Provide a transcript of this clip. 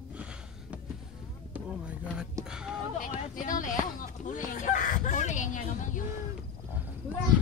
Oh my God. 你都嚟啊！我好靚嘅，好靚嘅咁樣樣。